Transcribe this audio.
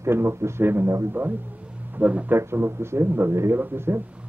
Skin look the same in everybody? Does the texture look the same? Does the hair look the same?